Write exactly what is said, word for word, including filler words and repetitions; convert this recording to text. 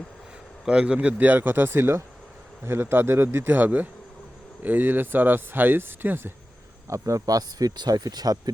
কয়েকজনকে দেওয়ার কথা ছিল, আসলে তাদেরও দিতে হবে। এই যে চারা সাইজ, ঠিক আছে, আপনার পাঁচ ফিট, ছয় ফিট, সাত ফিট।